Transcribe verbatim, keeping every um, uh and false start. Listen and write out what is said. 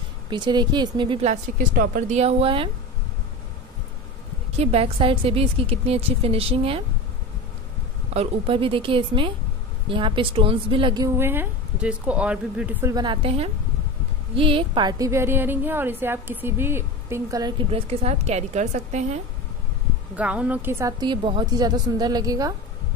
पीछे देखिए इसमें भी प्लास्टिक के स्टॉपर दिया हुआ है। देखिए बैक साइड से भी इसकी कितनी अच्छी फिनिशिंग है और ऊपर भी देखिए इसमें यहाँ पे स्टोन्स भी लगे हुए हैं जो इसको और भी ब्यूटीफुल बनाते हैं। ये एक party wear earring है और इसे आप किसी भी पिंक कलर की ड्रेस के साथ कैरी कर सकते हैं। गाउन के साथ तो ये बहुत ही ज़्यादा सुंदर लगेगा।